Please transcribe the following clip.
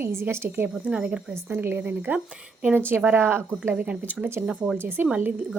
ఈజీగా స్టిక్ అయిపోతుంది. నా దగ్గర ప్రస్తుతానికి లేదనుక నేను చివర కుట్లు అవి కనిపించకుండా చిన్న ఫోల్డ్ చేసి మళ్ళీ.